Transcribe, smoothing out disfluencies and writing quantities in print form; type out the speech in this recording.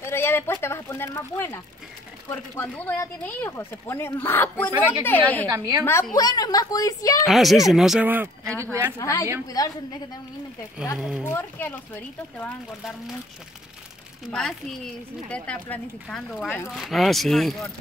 Pero ya después te vas a poner más buena. Porque cuando uno ya tiene hijos, se pone más bueno. Pero hay que cuidarse también. Más bueno, es más codiciado. Ah, sí, si no se va. Hay que cuidarse también. Hay que cuidarse, tienes que tener un límite de cuidarse porque los sueritos te van a engordar mucho. Y más si usted está planificando algo. Ah, sí.